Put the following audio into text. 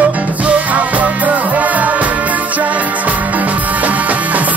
So I want the whole lot of chance.